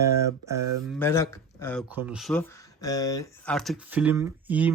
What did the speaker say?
Merak konusu. Artık film iyi.